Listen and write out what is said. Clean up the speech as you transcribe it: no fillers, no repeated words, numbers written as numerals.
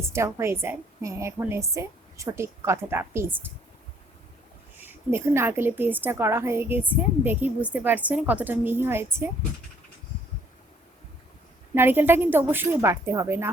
পেস্টটা হয়ে যায়। হ্যাঁ, এখন এসছে সঠিক কথাটা, পেস্ট। দেখুন নারকেলের পেস্টটা করা হয়ে গেছে, দেখেই বুঝতে পারছেন কতটা মিহি হয়েছে। নারিকেলটা কিন্তু অবশ্যই বাটতে হবে, না।